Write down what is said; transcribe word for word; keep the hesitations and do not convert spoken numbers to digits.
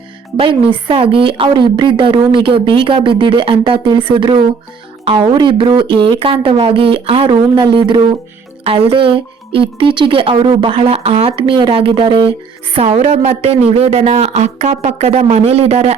By miss ಆಗಿ ಅವರಿಬ್ರಿದ್ದ ರೂಮಿಗೆ ಬೀಗ ಬಿದ್ದಿದೆ ಅಂತ ತಿಳಿಸಿದ್ರು. ಅವರಿಬ್ರು ಏಕಾಂತವಾಗಿ ಆ ರೂಮ್ನಲ್ಲಿದ್ರು. ಅಲ್ಲದೆ ಇತ್ತೀಚೆಗೆ ಅವರು ಬಹಳ ಆತ್ಮೀಯರಾಗಿದ್ದಾರೆ. ಸೌರಭ್ ಮತ್ತೆ ನಿವೇದನ ಅಕ್ಕಪಕ್ಕದ ಮನೇಲಿದ್ದಾರೆ.